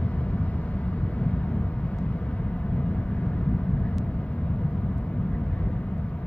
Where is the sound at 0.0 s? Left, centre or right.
Left.